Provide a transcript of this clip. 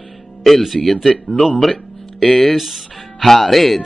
El siguiente nombre es Jared.